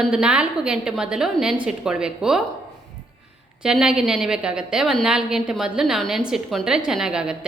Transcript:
ಒಂದು 4 ಗಂಟೆ ಮೊದಲು ನೆನೆಸಿಟ್ಕೊಳ್ಬೇಕು. ಚೆನ್ನಾಗಿ ನೆನೆಬೇಕಾಗತ್ತೆ. ಒಂದು 4 ಗಂಟೆ ಮೊದಲು ನಾವು ನೆನೆಸಿಟ್ಕೊಂಡ್ರೆ ಚೆನ್ನಾಗಾಗತ್ತೆ.